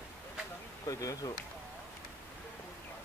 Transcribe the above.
Koi tu su.